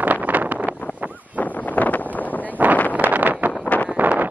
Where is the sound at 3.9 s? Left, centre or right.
Right.